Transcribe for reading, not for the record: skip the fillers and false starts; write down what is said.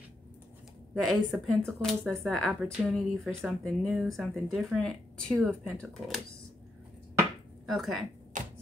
The Ace of Pentacles, that's that opportunity for something new, something different. Two of Pentacles. Okay.